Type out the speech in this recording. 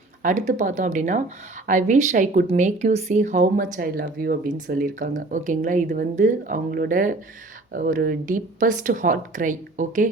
அடுத்து பார்த்தோம் அப்படின்னா, "I wish I could make you see how much I love you" அப்படின்னு சொல்லியிருக்காங்க. ஓகேங்களா? இது வந்து அவங்களோட ஒரு deepest heart cry. Okay.